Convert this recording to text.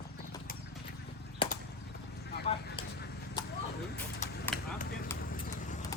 ไป 3-7